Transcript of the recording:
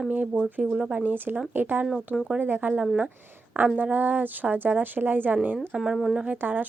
আমি এই বরফিগুলো বানিয়েছিলাম। এটা আর নতুন করে দেখালাম না। আপনারা যারা সেলাই জানেন আমার মনে হয় তারা।